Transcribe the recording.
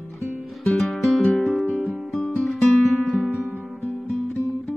(no speech)